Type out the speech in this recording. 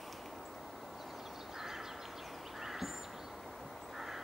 (no speech)